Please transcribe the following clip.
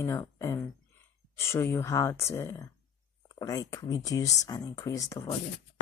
show you how to like reduce and increase the volume.